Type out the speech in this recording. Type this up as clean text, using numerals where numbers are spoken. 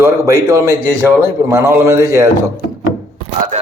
వరకు బయట వాళ్ళ మీద చేసేవాళ్ళం, ఇప్పుడు మన వాళ్ళ మీదే చేయాల్సి వస్తుంది.